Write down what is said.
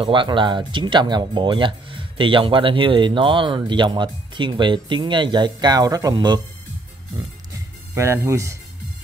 Các bác là 900 ngàn một bộ nha. Thì dòng Vaden Hill thì nó dòng mà thiên về tiếng giải cao rất là mượt. Vaden Hill.